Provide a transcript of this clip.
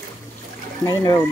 Main road.